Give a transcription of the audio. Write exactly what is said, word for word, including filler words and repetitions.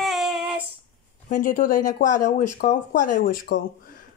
Będzie tutaj nakładał łyżką. Wkładaj łyżką.